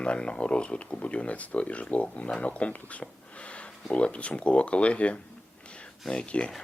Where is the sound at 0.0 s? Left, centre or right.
Left.